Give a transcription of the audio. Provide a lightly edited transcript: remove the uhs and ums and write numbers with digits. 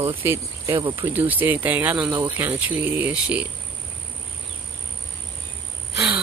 If it ever produced anything. I don't know what kind of tree it is. Shit.